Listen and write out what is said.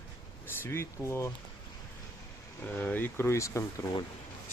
Світло і круїз-контроль.